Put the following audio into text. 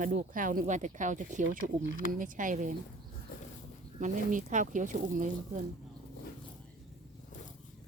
มาดูข้าวนึกว่าแต่ข้าวจะเขียวชอุ่มมันไม่ใช่เลยนะ มันไม่มีข้าวเขียวชอุ่มเลยเพื่อน